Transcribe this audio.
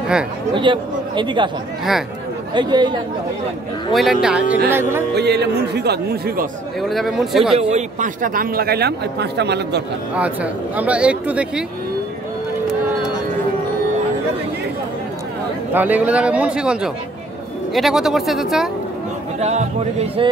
হ্যাঁ, ওই যে এদিকে আসেন। হ্যাঁ, এই যে এই লাইনটা, এই লাইনটা, ওই লাইনটা, এগুলা এগুলা ওই যে এগুলো মুন্সিগঞ্জ, মুন্সিগঞ্জ এগুলো যাবে মুন্সিগঞ্জ। ওই যে ওই পাঁচটা দাম লাগাইলাম, ওই পাঁচটা মালের দরকার। আচ্ছা, আমরা একটু দেখি তাহলে এগুলো যাবে মুন্সিগঞ্জ। এটা কত পড়ছে চাচা? এটা পড়ে গেছে।